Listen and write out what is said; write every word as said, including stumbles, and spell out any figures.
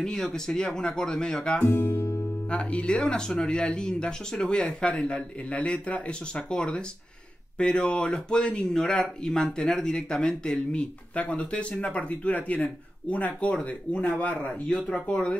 Que sería un acorde medio acá. Ah, y le da una sonoridad linda. Yo se los voy a dejar en la, en la letra esos acordes, pero los pueden ignorar y mantener directamente el mi. ¿Tá? Cuando ustedes en una partitura tienen un acorde, una barra y otro acorde,